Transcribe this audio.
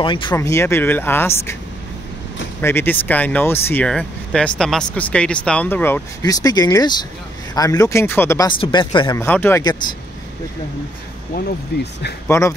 Going from here, we will ask. Maybe this guy knows here. There's Damascus Gate is down the road. You speak English? Yeah. I'm looking for the bus to Bethlehem. How do I get? Bethlehem. One of these. One of